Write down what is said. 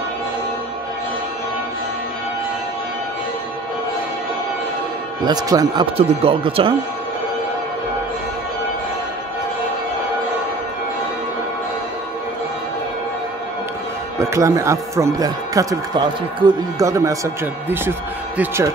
Let's climb up to the Golgotha. We're climbing up from the Catholic part. You got the message that this church.